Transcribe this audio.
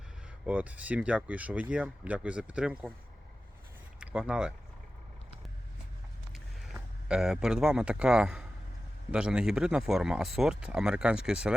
От, всім дякую, що ви є. Дякую за підтримку. Погнали! Перед вами така, навіть не гібридна форма, а сорт американської селекції.